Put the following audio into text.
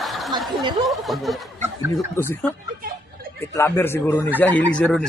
Magkiniro. Kiniro to siya. Pet lover siguro ni siya, hilig siguro ni.